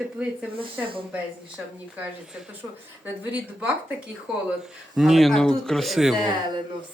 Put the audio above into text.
Теплиця, вона ще бомбезніша, мені кажеться. То що на дворі дубак такий холод, а Ні, ну тут красиво. зелено.